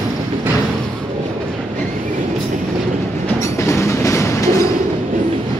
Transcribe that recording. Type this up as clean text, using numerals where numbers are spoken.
(no speech)